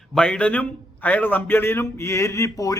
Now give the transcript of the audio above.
ബൈഡനും അയാളുടെ തമ്പിയളിയനും ഏരി പോരി.